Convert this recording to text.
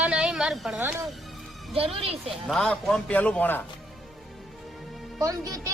નહીં, મારે ભણવાનું જરૂરી છે. ના, કોમ પેલું ભણા. કોમ જો.